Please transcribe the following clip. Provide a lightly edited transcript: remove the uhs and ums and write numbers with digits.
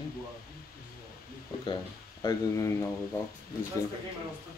Okay, I didn't know about this game.